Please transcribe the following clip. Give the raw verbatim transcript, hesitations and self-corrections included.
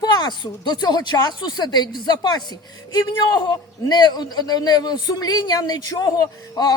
Запасу до цього часу сидить в запасі. І в нього не, не, не сумління, нічого. А,